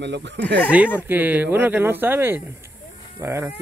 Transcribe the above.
Sí, porque uno que no sabe, agarra así.